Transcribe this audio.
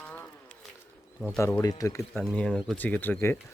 Motor ஓடிட்டுருக்கு, தண்ணி அங்கே குச்சிக்கிட்டு இருக்கு.